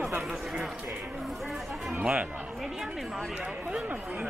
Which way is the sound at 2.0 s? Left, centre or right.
Right.